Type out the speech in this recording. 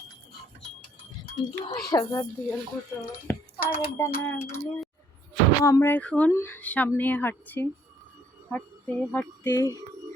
10,000 দিয়ে। তো আমরা এখন সামনে হাঁটছি, হাঁটতে হাঁটতে।